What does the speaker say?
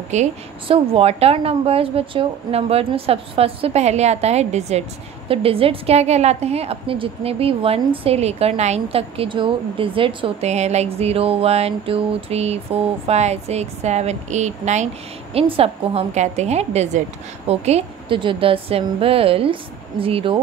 Okay, so what are numbers बच्चों? Numbers में सबसे पहले आता है डिजिट्स। तो डिजिट्स क्या कहलाते हैं? अपने जितने भी 1 से लेकर 9 तक के जो डिजिट्स होते हैं, लाइक 0 1 2 3 4 5 6 7 8 9, इन सबको हम कहते हैं डिजिट। ओके, तो जो the symbols 0।